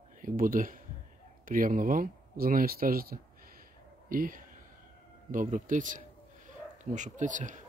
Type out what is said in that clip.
І буде приємно вам за нею стежити. І добре птиці, тому що птиця.